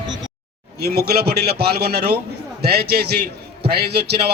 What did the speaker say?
ఈ ముగ్గుల పోటీలో పాల్గొన్నారు. దయచేసి ప్రైజ్ వచ్చిన.